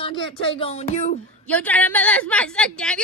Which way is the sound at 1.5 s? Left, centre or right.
Centre.